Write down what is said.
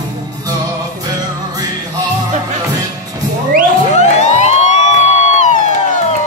The very heart of it.